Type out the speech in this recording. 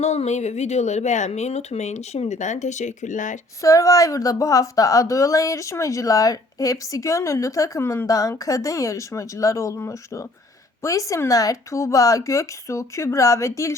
Olmayı ve videoları beğenmeyi unutmayın. Şimdiden teşekkürler. Survivor'da bu hafta aday olan yarışmacılar hepsi gönüllü takımından kadın yarışmacılar olmuştu. Bu isimler Tuğba, Göksu, Kübra ve.